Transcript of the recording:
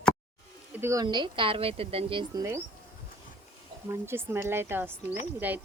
ఇదిగోండి కారం అయితే దంచేసింది, మంచి స్మెల్ అయితే వస్తుంది. ఇదైతే.